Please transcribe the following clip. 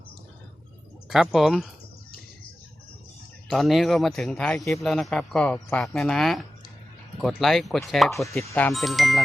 ครับผม ตอนนี้ก็มาถึงท้ายคลิปแล้วนะครับ ก็ฝากนะ กดไลค์ กดแชร์ กดติดตามเป็นกำลัง